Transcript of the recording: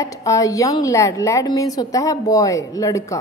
A young lad, lad means होता है boy, लड़का।